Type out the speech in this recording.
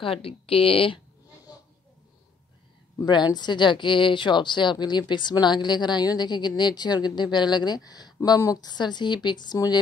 खाटिक के ब्रांड से जाके शॉप से आपके लिए पिक्स बना के लेकर आई हूँ। देखिए कितने अच्छे और कितने प्यारे लग रहे हैं। बस मुख्तसर से ही पिक्स मुझे।